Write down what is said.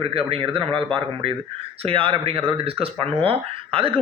இருக்குது அப்படிங்கிறது நம்மளால் பார்க்க முடியுது. ஸோ யார் அப்படிங்கிறத வந்து டிஸ்கஸ் பண்ணுவோம். அதுக்கு.